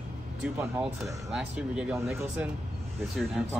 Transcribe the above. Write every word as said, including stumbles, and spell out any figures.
DuPont Hall today. Last year we gave y'all Nicholson. This year, DuPont.